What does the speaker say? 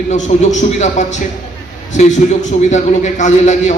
সুযোগ সুবিধা পাচ্ছে, সেই সুযোগ সুবিধাগুলোকে কাজে লাগিয়ে।